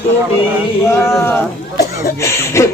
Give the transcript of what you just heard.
তুমি।